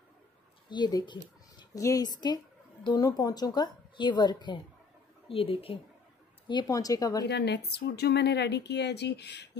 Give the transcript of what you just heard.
ये देखिए, ये इसके दोनों पौंचों का ये वर्क है। ये देखिए, ये पौंचे का वर्क। मेरा नेक्स्ट सूट जो मैंने रेडी किया है जी,